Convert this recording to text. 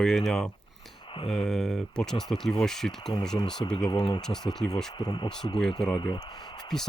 Strojenia po częstotliwości, tylko możemy sobie dowolną częstotliwość, którą obsługuje to radio, wpisać.